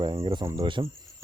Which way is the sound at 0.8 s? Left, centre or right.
Right.